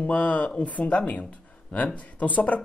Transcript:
um fundamento, né? Então, só para